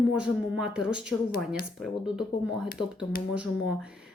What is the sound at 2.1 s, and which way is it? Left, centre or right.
A woman's voice, centre.